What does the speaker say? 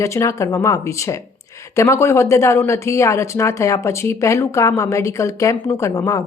રચના કરવામાં આવી છે. તેમાં કોઈ હોદ્દેદારો નથી. આ રચના થયા પછી પહેલું કામ આ મેડિકલ કેમ્પનું કરવામાં આવ્યું.